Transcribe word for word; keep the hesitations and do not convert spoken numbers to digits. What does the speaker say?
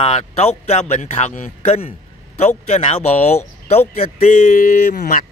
À, tốt cho bệnh thần kinh, tốt cho não bộ, tốt cho tim mạch.